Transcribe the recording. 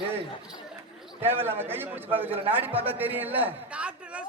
ஏய், தேவையில்லாம கையை பிடிச்சி பார்க்க சொல்ல, நாடி பார்த்தா தெரியும்ல. டாக்டர்.